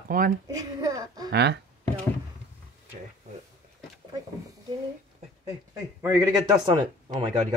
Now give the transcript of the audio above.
One? Huh? No. Okay. Put, give me. Hey, hey, Mario, you're gonna get dust on it. Oh my god, you got.